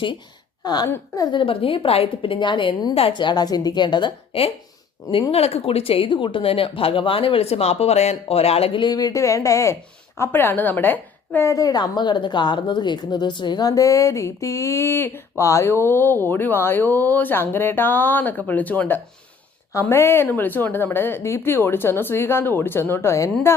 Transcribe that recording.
അന്നേരത്തിന് പറഞ്ഞു, ഈ പ്രായത്തിൽ പിന്നെ ഞാൻ എന്താ ചേടാ ചിന്തിക്കേണ്ടത്? നിങ്ങളൊക്കെ കൂടി ചെയ്തു കൂട്ടുന്നതിന് ഭഗവാനെ വിളിച്ച് മാപ്പ് പറയാൻ ഒരാളെങ്കിലും ഈ വീട്ടിൽ വേണ്ടേ? അപ്പോഴാണ് നമ്മുടെ വേദയുടെ അമ്മ കിടന്ന് കാറുന്നത് കേൾക്കുന്നത്. ശ്രീകാന്തേ, ദീപ്തി വായോ, ഓടി വായോ ശങ്കരേട്ടാന്നൊക്കെ വിളിച്ചുകൊണ്ട്, അമ്മേ എന്ന് വിളിച്ചുകൊണ്ട് നമ്മുടെ ദീപ്തി ഓടിച്ചെന്നു, ശ്രീകാന്ത് ഓടിച്ചെന്നു കേട്ടോ. എന്താ?